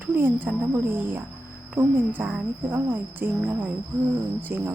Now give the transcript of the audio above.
ทุเรียนจันทบุรีอ่ะทุ่งเบญจานี่คืออร่อยจริง อร่อยเวอร์จริง.